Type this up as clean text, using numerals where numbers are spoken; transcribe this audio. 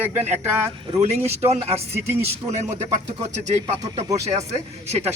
দেখবেন একটা rolling stone are sitting স্টোনের মধ্যে পার্থক্য হচ্ছে যেই পাথরটা বসে আছে সেটা।